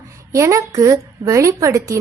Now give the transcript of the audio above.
எனக்கு வெளிப்படுத்தினார்.